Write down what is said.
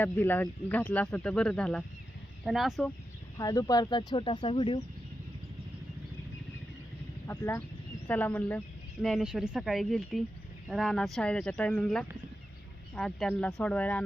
दिला घातला असता तर बरं झाला. पण असो, हा दुपारचा छोटासा व्हिडिओ आपला. चला म्हणलं, ज्ञानेश्वरी सकाळी गेलती रानात शाळेच्या टायमिंगला, आज त्यांना सोडवायला.